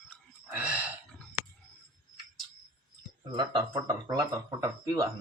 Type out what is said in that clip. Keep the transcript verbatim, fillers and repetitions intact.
લટર પટર લટર પટર પીવા.